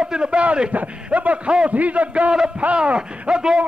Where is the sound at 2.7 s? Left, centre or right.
Right.